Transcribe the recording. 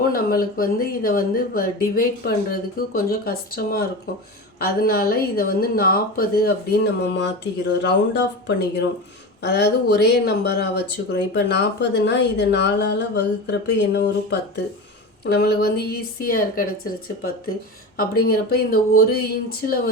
நம்மளுக்கு வந்து இதை வந்து டிவைட் பண்ணுறதுக்கு கொஞ்சம் கஷ்டமாக இருக்கும். அதனால இதை வந்து 40 அப்படின்னு நம்ம மாற்றிக்கிறோம், ரவுண்ட் ஆஃப் பண்ணிக்கிறோம். அதாவது ஒரே நம்பராக வச்சுக்கிறோம். இப்போ 40னா இதை 4ஆல் வகுக்கிறப்ப என்ன வரும்? 10. நம்மளுக்கு வந்து ஈஸியாக கிடச்சிருச்சு 10. அப்படிங்கிறப்ப இந்த ஒரு இன்ச்சில்.